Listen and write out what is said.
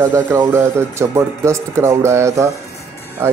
ज़्यादा क्राउड आया था, ज़बरदस्त क्राउड आया था।